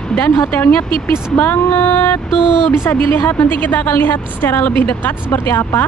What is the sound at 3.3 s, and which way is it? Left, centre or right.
A woman's voice, left.